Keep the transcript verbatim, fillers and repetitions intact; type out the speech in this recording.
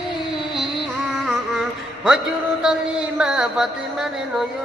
হজরত আলী মা ফাতেমার নয়ন।